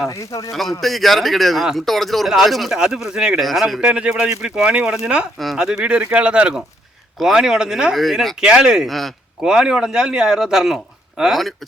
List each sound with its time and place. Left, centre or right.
0.1 s speech: left
0.5 s speech: centre
3.8 s speech: centre
5.4 s speech: centre
5.8 s speech: centre